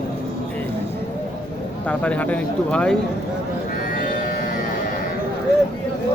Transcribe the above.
তাড়াতাড়ি হাঁটেন একটু ভাই।